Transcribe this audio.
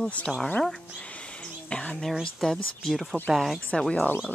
Star. And there's Deb's beautiful bags that we all love.